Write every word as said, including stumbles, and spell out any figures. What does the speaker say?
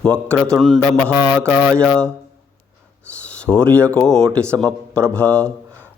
వక్రతుండ మహాకాయ సూర్యకోటి సమప్రభ.